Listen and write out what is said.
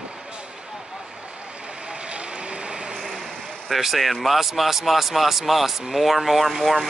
They're saying mas, mas, mas, mas, mas, more, more, more,